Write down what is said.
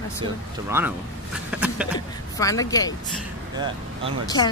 To Toronto. Find a gate. Yeah, onwards.